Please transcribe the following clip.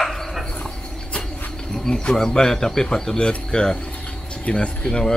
Come and buy a pepper to bloodclaat. Chicken and skin over.